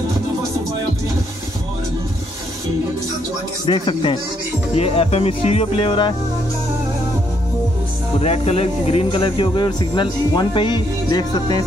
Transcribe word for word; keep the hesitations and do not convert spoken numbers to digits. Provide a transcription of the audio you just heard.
देख सकते हैं ये F M stereo play हो रहा है, red colour green colour की हो गई और सिग्नल वन पे ही देख सकते हैं।